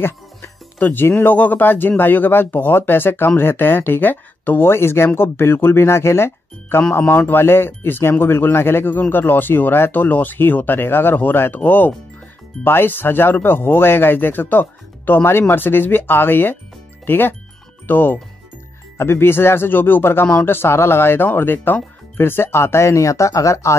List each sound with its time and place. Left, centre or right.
0.7 s speech: left
18.9 s speech: left